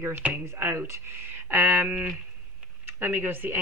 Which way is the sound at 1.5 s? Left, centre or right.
Right.